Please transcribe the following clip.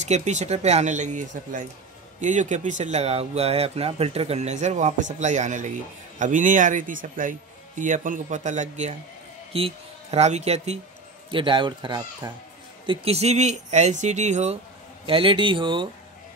Capacitor पे आने लगी है सप्लाई। ये जो कैपेसिटर लगा हुआ है अपना फिल्टर कंडेंसर, वहाँ पे सप्लाई आने लगी। अभी नहीं आ रही थी सप्लाई, तो ये अपन को पता लग गया कि खराबी क्या थी, ये डायोड ख़राब था। तो किसी भी LCD हो, LED हो,